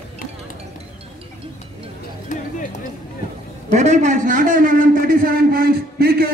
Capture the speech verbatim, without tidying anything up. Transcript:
Total points Nadaimangalam thirty seven points, P K.